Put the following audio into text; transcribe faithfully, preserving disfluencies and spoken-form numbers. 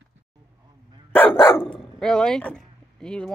Really? You